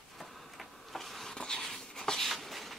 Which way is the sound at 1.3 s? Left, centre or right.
Centre.